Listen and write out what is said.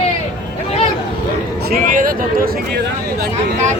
শিঙিয়ে দে, তত শিঙিয়ে।